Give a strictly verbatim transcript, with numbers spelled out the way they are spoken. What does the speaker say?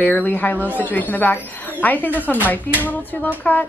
Barely high-low situation in the back. I think this one might be a little too low cut.